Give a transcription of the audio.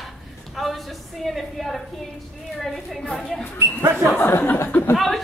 I was just seeing if you had a PhD or anything on you. I was